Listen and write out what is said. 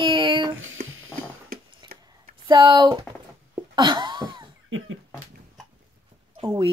You. So, oh,